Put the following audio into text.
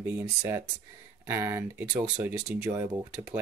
be in sets, and it's also just enjoyable to play.